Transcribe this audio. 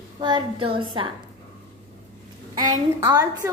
For dosa. And also